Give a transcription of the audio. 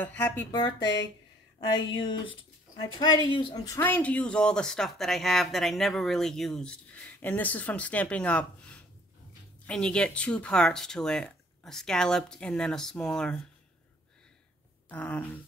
Happy birthday. I'm trying to use all the stuff that I have that I never really used. And this is from Stampin' Up. And you get two parts to it, a scalloped and then a smaller.